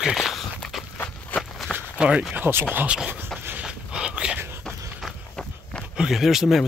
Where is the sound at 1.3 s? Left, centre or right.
Left.